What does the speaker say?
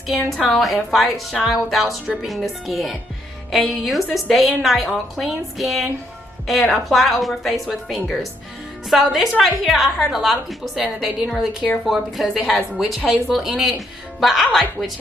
Skin tone and fight shine without stripping the skin. And you use this day and night on clean skin and apply over face with fingers. So this right here, I heard a lot of people saying that they didn't really care for it because it has witch hazel in it. But I like witch